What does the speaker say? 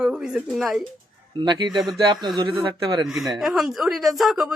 অভিযোগ নাই। নাকি এটার মধ্যে আপনি জড়িত থাকতে পারেন কিনা? এখন ওটিটা যা।